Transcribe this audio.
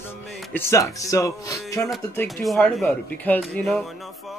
It sucks. So try not to think too hard about it because, you know,